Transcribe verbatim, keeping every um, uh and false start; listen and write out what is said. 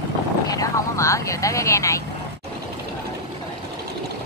Ghe đó không có mở, giờ tới cái ghe này.